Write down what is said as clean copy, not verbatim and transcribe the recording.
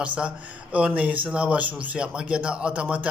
Varsa, örneğin sınav başvurusu yapmak ya da atama.